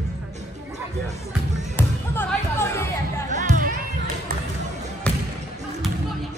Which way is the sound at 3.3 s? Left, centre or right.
Right.